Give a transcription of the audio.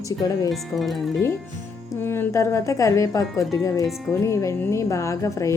కూడా వేసుకోవాలండి. తర్వాత కరివేపాకు కొద్దిగా వేసుకొని ఇవన్నీ బాగా ఫ్రై.